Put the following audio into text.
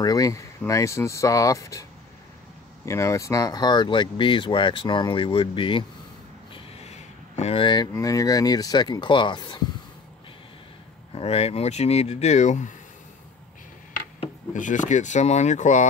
Really nice and soft. You know, it's not hard like beeswax normally would be. All right, and then you're gonna need a second cloth. All right, and what you need to do is just get some on your cloth.